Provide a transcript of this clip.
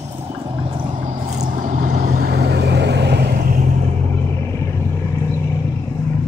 (no speech)